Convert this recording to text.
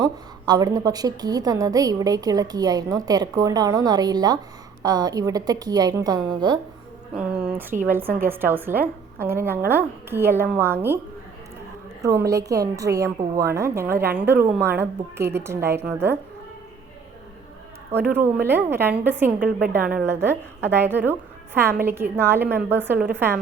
അവിടുന്ന് പക്ഷേ കീ തന്നത് ഇവിടേക്കുള്ള കീ ആയിരുന്നു. തിരക്ക് കൊണ്ടാണോ എന്നറിയില്ല, ഇവിടുത്തെ കീ ആയിരുന്നു തന്നത് ശ്രീവത്സം ഗസ്റ്റ് ഹൗസിൽ. അങ്ങനെ ഞങ്ങൾ കീ എല്ലാം വാങ്ങി റൂമിലേക്ക് എന്റർ ചെയ്യാൻ പോവുകയാണ്. ഞങ്ങൾ 2 റൂമാണ് ബുക്ക് ചെയ്തിട്ടുണ്ടായിരുന്നത്. ഒരു റൂമിൽ 2 സിംഗിൾ ബെഡാണുള്ളത്. അതായത് ഒരു ഫാമിലിക്ക് 4 മെമ്പേഴ്സ് ഉള്ളൊരു.